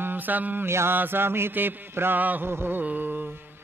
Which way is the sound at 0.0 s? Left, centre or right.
Right.